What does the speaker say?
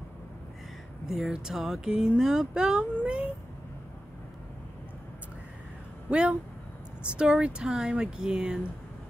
They're talking about me. Well, story time again.